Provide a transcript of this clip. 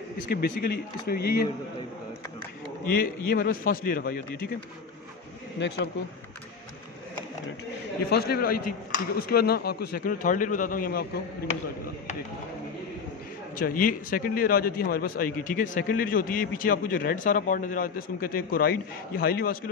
इसके बेसिकली इसमें यही है, ये हमारे पास first layer of आई होती है, ठीक है। नेक्स्ट आपको ये फर्स्ट लेयर आई थी, ठीक है। उसके बाद ना आपको सेकंड और थर्ड लेयर बताता हूँ, ये मैं आपको। अच्छा, ये सेकंड लेयर आ जाती है हमारे पास आई की, ठीक है। सेकंड लेयर जो होती है, ये पीछे आपको जो रेड सारा पार्ट नजर आता है, इसको हम कहते हैं कोराइड। ये हाईली वास्कुलर।